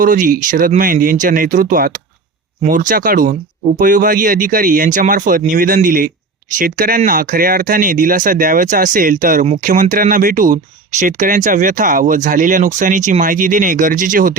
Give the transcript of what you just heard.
रोजी शरद मैंद यांच्या नेतृत्वात मोर्चा काढून उपविभागीय अधिकारी यांच्यामार्फत निवेदन दिले. शेतकऱ्यांना खऱ्या अर्थाने दिलासा द्यावायचा असेल तर मुख्यमंत्र्यांना भेटून शेतकऱ्यांच्या व्यथा व झालेल्या नुकसानीची माहिती देणे गरजेचे होते.